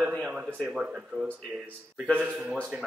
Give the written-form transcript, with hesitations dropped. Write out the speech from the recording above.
Another thing I want to say about controls is because it's mostly